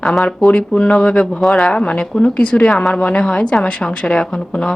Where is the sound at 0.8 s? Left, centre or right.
Centre.